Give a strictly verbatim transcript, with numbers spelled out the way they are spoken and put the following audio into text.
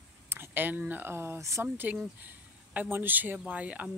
And uh, something I want to share why I'm